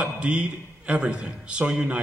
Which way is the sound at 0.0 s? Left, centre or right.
Centre.